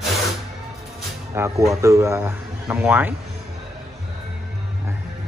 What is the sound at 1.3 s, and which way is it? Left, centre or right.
A man's voice, centre.